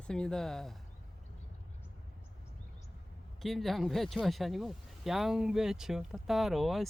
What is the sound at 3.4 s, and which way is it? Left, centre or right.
Speech, centre.